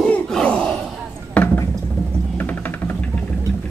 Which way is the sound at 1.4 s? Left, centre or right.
Centre.